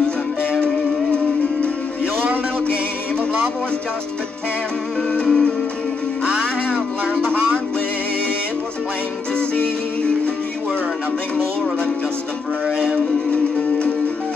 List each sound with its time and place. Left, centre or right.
5.1 s music: centre
7.2 s music: right
12.7 s music: centre